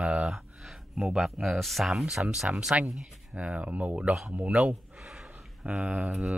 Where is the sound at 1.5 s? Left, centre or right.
Centre.